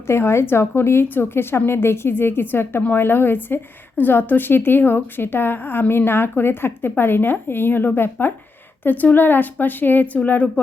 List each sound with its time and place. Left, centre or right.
0.1 s a woman's voice: left